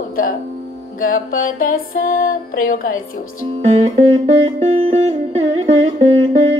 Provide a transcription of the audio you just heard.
The Ga Pa Da Sa Prayoga is used.